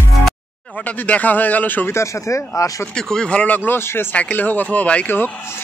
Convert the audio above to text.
হঠাৎই দেখা হয়ে গেল সবিতার সাথে, আর সত্যি খুবই ভালো লাগলো, সে সাইকেলে হোক অথবা বাইকে হোক।